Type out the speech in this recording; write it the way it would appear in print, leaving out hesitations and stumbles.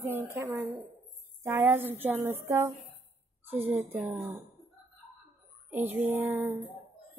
Cameron Diaz and John Lithgow. This is the HBN.